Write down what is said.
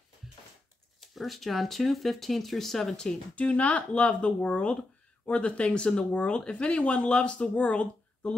1 John 2, 15 through 17. Do not love the world or the things in the world. If anyone loves the world, the